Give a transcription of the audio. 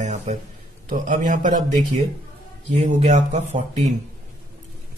यहाँ पर। तो अब यहाँ पर आप देखिए ये हो गया आपका 14।